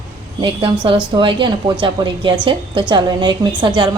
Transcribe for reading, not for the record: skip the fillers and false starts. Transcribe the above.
ને એકદમ સરસ ધોવાઈ ગયા અને પોચા પડી ગયા છે. તો ચાલો એને એક મિક્સર જારમાં.